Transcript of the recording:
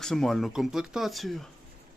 Максимальну комплектацію.